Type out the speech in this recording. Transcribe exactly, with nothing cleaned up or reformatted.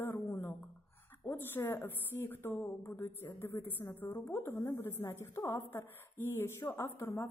Подарунок. Отже, всі, хто будуть дивитися на твою роботу, вони будуть знати, хто автор і що автор мав.